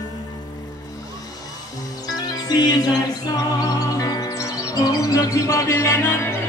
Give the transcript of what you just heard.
Caesar song, boom dirty Babylon.